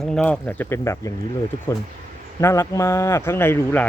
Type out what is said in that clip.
ข้างนอกเนี่ยจะเป็นแบบอย่างนี้เลยทุกคน น่ารักมากข้างในหรูหรา